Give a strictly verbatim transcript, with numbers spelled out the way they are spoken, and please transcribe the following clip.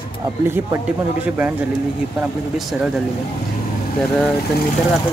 आपली ही पट्टी पण थोडीशी बँड झालेली, ही पण आपली थोडी सरळ झालेली आहे. तर तर मी तर आता.